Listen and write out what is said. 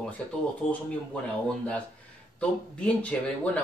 O sea, todos son bien buena ondas, todo bien chévere, buena.